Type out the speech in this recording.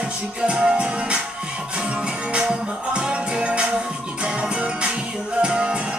You go. Keep you on my arm, girl. You never be alone.